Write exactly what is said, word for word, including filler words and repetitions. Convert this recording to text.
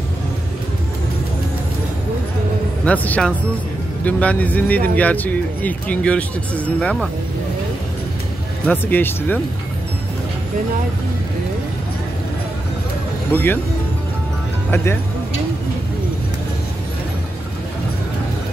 Nasıl şanssız? Dün ben izinliydim gerçi, ilk gün görüştük sizinle ama. Nasıl geçti dün? Fena değildi. Bugün? Hadi. Bugün iyi değil.